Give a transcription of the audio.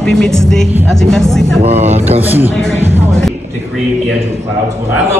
Be me today, as you can see. Wow, I can see. To create the edge of clouds. What I love.